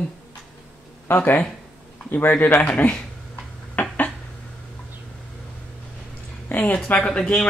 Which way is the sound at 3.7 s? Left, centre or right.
Left.